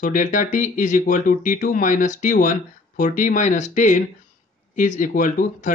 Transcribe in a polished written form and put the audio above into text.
So delta T is equal to T2 minus T1, 40 minus 10 is equal to